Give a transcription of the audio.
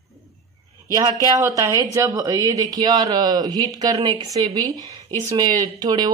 यहाँ क्या होता है, जब ये देखिए, और हीट करने से भी इसमें थोड़े।